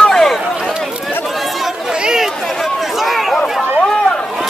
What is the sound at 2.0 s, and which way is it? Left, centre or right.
Chatter, centre.